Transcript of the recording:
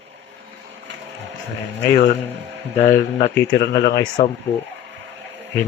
So, ngayon, dahil natitira na lang ay 10,